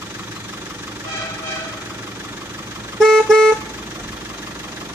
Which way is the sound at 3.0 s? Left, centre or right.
Centre.